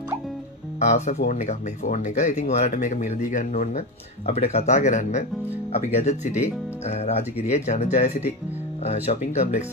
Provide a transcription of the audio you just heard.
ආස ෆෝන් එකක් මේ ෆෝන් එක. ඉතින් ඔයාලට මේක මිලදී ගන්න ඕන නම් අපිට කතා කරන්න. අපි ගැජට් සිටි රාජගිරියේ ජනජය සිටි ෂොපින් කම්ප්ලෙක්ස්.